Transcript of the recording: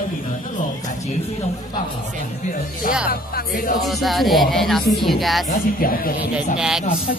那种感觉非常棒啊！ So yeah, this is all about it, and I'll see you guys in the next.